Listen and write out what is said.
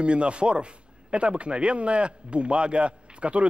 Люминофоров – это обыкновенная бумага, в которую